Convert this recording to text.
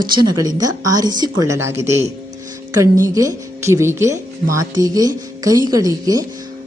ವಚನಗಳಿಂದ ಆರಿಸಿಕೊಳ್ಳಲಾಗಿದೆ. ಕಣ್ಣಿಗೆ, ಕಿವಿಗೆ, ಮಾತಿಗೆ, ಕೈಗಳಿಗೆ.